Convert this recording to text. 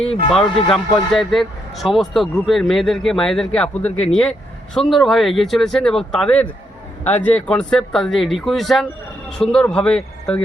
এই 12টি গ্রাম পঞ্চায়েতের সমস্ত গ্রুপের মেয়েদেরকে, মায়েদেরকে, আপুদেরকে নিয়ে সুন্দরভাবে এগিয়ে চলেছেন এবং তাদের যে কনসেপ্ট, তাদের যে রিকুইজিশন সুন্দরভাবে তাদেরকে।